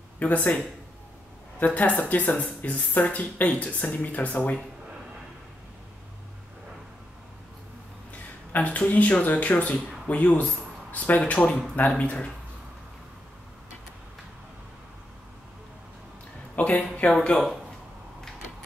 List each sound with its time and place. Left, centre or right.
0.2 s speech: left
1.6 s speech: left
8.1 s speech: left
16.5 s speech: left